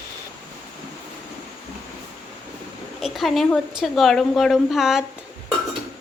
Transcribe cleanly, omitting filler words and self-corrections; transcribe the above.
এখানে হচ্ছে গরম গরম ভাত।